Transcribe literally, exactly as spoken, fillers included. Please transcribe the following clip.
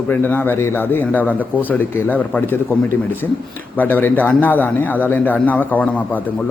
சூப்பரண்டனா வரையிலாது. என்னடா அவர் அந்த கோர்ஸ் எடுக்கல. அவர் படித்தது community medicine. But அவர் என் அண்ணா தானே, அதால் என் அண்ணாவை கவனமாக பார்த்துக்கொள்ள.